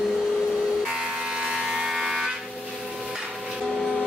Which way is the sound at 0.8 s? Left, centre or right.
Centre.